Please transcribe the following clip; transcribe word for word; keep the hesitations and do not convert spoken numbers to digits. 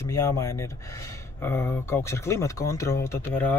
Jāmaina ir uh, kaut kas ar klimata kontroli, tad tu vari.